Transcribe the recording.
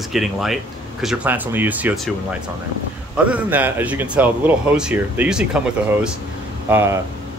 Getting light, because your plants only use CO2 when light's on there. Other than that, as you can tell, the little hose here, they usually come with a hose.